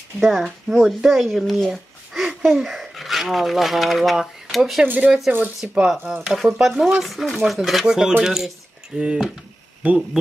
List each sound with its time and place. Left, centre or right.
0.2 s speech: centre
4.8 s speech: right
5.6 s speech: centre
6.3 s speech: centre
8.9 s speech: centre